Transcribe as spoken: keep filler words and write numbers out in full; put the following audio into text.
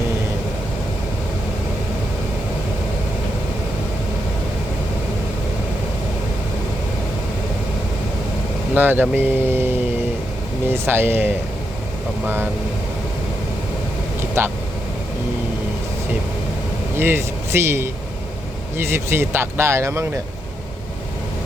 น่าจะมีมีใส่ ประมาณ กี่ตัก ยี่สิบ ยี่สิบสี่ ยี่สิบสี่ตักได้แล้วมั้งเนี่ย